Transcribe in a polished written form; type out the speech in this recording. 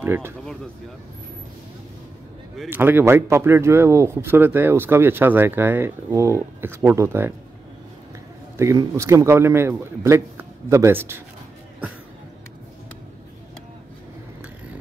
हालांकि वाइट पापलेट जो है वो खूबसूरत है, उसका भी अच्छा जायका है, वो एक्सपोर्ट होता है, लेकिन उसके मुकाबले में black the best.